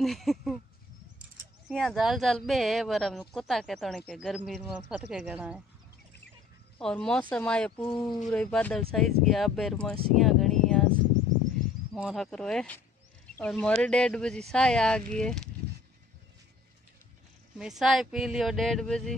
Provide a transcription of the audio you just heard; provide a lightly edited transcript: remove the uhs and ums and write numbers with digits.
सिया जाल जाल बे है, पर हम कुत्ता कहते के गर्मी में फटके घणा है। और मौसम आयो पूरो ही बादल छाईज गया, अबेर में सिया घणी है आज। मोर हकरो है। और मोरे 1:30 बजे चाय आ गई है। मैं चाय पी लियो 1:30 बजे।